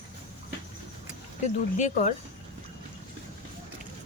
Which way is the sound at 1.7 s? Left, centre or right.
Left.